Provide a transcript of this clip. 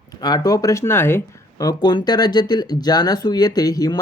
आठवा प्रश्न आहे, कोणत्या राज्यातील जानासू येथे